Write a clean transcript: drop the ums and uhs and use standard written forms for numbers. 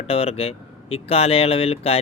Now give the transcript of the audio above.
പ്പെട്ടവർക്ക് ഇക്കാലയളവിൽ.